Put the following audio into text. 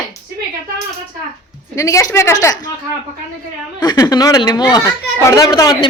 ನಿನಗೆ ಎಷ್ಟು ಬೇಕಷ್ಟ. ನೋಡಲ್ಲ, ನಿಮ್ಮ ಹೊಡೆದ ಬಿಡ್ತಾವಂತ.